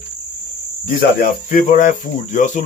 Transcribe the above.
These are their favorite food. They also